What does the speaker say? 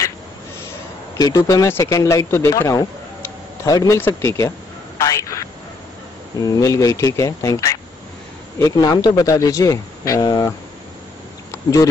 K2 पे मैं second light तो देख रहा हूँ, थर्ड मिल सकती है क्या? मिल गई, ठीक है, thank you. एक नाम तो बता दीजिए जो।